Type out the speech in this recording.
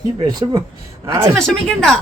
വിഷമം. അച്ഛൻ വിഷമിക്കണ്ട.